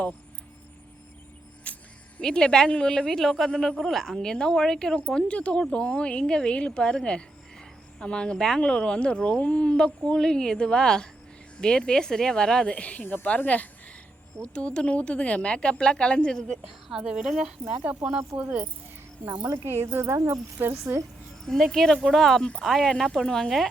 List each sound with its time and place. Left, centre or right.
1.7 s music: left
2.2 s speech: centre
4.9 s speech: left
16.6 s a woman's voice: centre
17.7 s speech: right
19.6 s speech: right
20.1 s speech: right
20.6 s speech: right
21.4 s speech: centre